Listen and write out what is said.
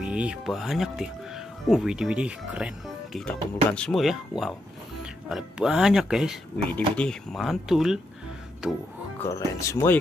Wih, banyak deh. Widih, widih, keren. Kita kumpulkan semua ya. Wow, ada banyak guys. Widih, widih, mantul. Tuh, keren semua ya.